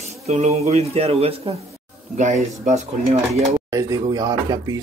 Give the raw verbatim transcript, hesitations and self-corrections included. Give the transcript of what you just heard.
तुम लोगों को भी इंतजार होगा इसका। गाइस बस खुलने वाली है। गाइस देखो यार क्या पीस।